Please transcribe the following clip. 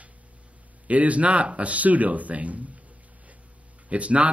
It is not a pseudo thing. It's not